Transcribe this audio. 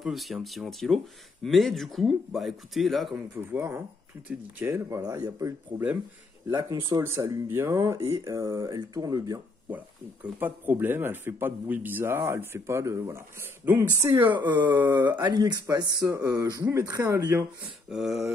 Peu parce qu'il y a un petit ventilo. Mais du coup, bah écoutez, là, comme on peut voir, hein, tout est nickel, voilà, il n'y a pas eu de problème. La console s'allume bien et elle tourne bien. Voilà, donc pas de problème, elle fait pas de bruit bizarre, elle fait pas de... Voilà. Donc c'est AliExpress, je vous mettrai un lien.